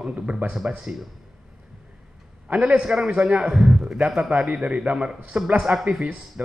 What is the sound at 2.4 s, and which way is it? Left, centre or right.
A man's voice, right.